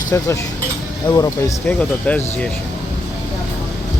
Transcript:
Chce coś europejskiego, to też zje się.